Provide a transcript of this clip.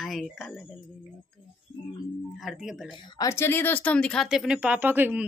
का लगल गई हल्दी पे लगा। और चलिए दोस्तों, हम दिखाते हैं अपने पापा को।